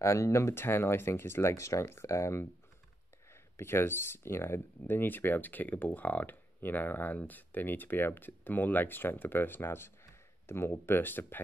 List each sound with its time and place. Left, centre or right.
0.0 s speech: left
3.5 s speech: left